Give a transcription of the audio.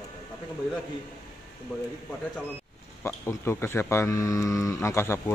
Tapi kembali lagi kepada calon. Pak, untuk kesiapan Angkasa Pura.